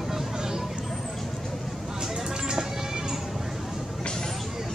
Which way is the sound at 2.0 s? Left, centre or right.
Centre.